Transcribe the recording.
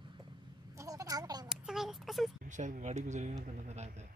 ऐसा लगता है जहाज में खड़े हैं हम लोग। शायद गाड़ी गुजरेगी ना तो नजर आ जाए।